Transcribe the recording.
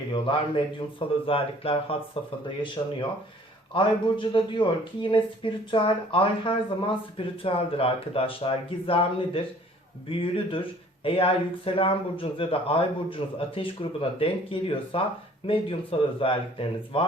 Geliyorlar. Medyumsal özellikler had safhada yaşanıyor. Ay burcu da diyor ki yine spiritüel, ay her zaman spiritüeldir arkadaşlar. Gizemlidir, büyülüdür. Eğer yükselen burcunuz ya da ay burcunuz ateş grubuna denk geliyorsa medyumsal özellikleriniz var.